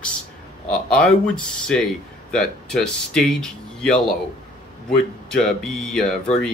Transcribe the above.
I would say that stage yellow would be very